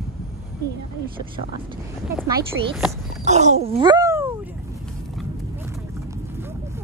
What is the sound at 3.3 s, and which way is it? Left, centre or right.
Speech, right.